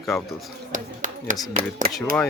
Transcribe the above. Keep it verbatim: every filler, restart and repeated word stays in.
Цікав тут. Я собі відпочиваю.